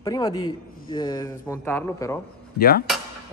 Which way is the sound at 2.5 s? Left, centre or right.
Left.